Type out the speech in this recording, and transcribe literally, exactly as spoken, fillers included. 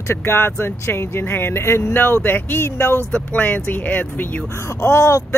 To God's unchanging hand and know that he knows the plans he has for you. All things.